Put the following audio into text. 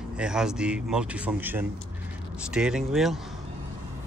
It has the multifunction steering wheel.